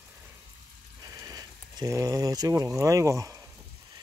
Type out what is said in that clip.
저쪽으로 가가지고.